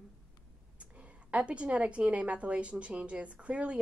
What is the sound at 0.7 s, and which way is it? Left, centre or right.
A woman's voice, right.